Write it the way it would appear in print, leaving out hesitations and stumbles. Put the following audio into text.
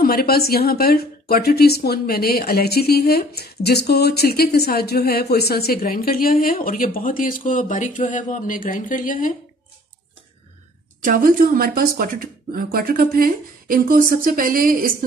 हमारे पास यहाँ पर क्वार्टर टी स्पून मैंने इलायची ली है, जिसको छिलके के साथ जो है वो इस तरह से ग्राइंड कर लिया है और ये बहुत ही इसको बारीक जो है वो हमने ग्राइंड कर लिया है। चावल जो हमारे पास क्वार्टर कप है, इनको सबसे पहले इस